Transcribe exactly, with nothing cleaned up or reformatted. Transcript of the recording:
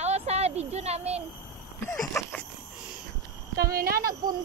Sa video namin. Kami na nagpunta.